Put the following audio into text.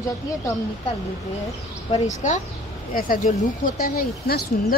जाती है तो हम निकाल देते हैं, पर इसका ऐसा जो लुक होता है इतना सुंदर।